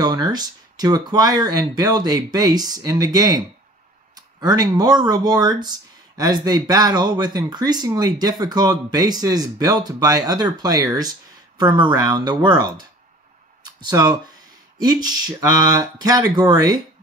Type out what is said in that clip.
Owners to acquire and build a base in the game, earning more rewards as they battle with increasingly difficult bases built by other players from around the world. So each category